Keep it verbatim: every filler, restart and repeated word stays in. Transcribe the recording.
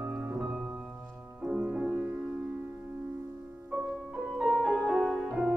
(no speech)